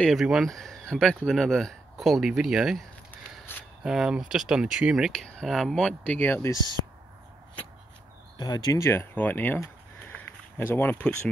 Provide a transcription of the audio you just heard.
Hey everyone, I'm back with another quality video. I've just done the turmeric. I might dig out this ginger right now, as I want to put some